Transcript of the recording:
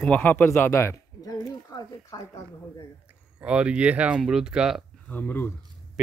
वहाँ पर ज़्यादा है। जल्दी उखाड़ के खाए तब हो जाएगा। और ये है अमरूद का अमरूद।